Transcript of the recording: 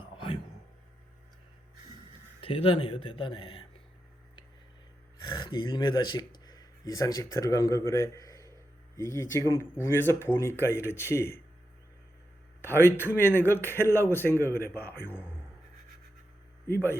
아이고, 대단해요, 대단해. 1m씩 이상씩 들어간 거 그래. 이게 지금 위에서 보니까 이렇지. 바위 틈에 있는 걸 캘라고 생각을 해봐. 아이고, 이봐.